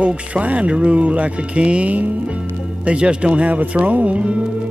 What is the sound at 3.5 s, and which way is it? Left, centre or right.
Music, right.